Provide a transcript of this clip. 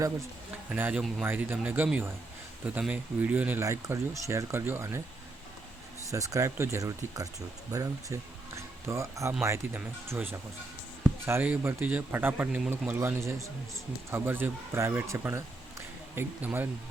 બરાબર છે. અને આ જો માહિતી તમને ગમી હોય તો તમે વિડીયોને લાઇક કરજો, શેર કરજો અને સબસ્ક્રાઈબ તો જરૂરથી કરજો જ, બરાબર છે. તો આ માહિતી તમે જોઈ શકો છો. સારી એવી ભરતી છે, ફટાફટ નિમણૂક મળવાની છે. ખબર છે પ્રાઇવેટ છે, પણ એક તમારે.